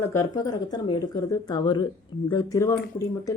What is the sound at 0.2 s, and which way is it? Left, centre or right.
Speech, centre.